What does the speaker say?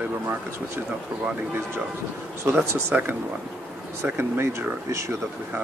Labor markets, which is not providing these jobs. So that's the second one, second major issue that we have.